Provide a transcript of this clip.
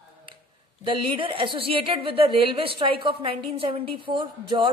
The leader associated with the railway strike of 1974, George